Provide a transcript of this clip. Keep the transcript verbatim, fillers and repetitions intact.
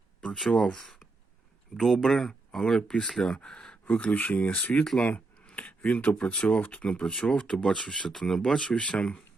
Працював добре, але після виключення світла він то працював, то не працював, то бачився, то не бачився.